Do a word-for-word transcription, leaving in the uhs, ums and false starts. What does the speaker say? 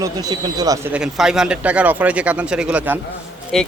নতুন শিপমেন্ট চলে আসছে। দেখেন, ফাইভ হান্ড্রেড টাকার অফারে যে কাতান শাড়িগুলো চান, এই।